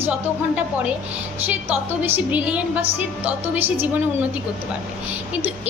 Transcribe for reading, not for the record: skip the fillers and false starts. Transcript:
যত ঘন্টা পড়ে সে তত বেশি ব্রিলিয়েন্ট বা সে তত বেশি জীবনে উন্নতি করতে পারবে। কিন্তু।